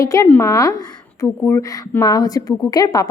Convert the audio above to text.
আর মা পুকুর, মা হচ্ছে পুকুকের পাপা।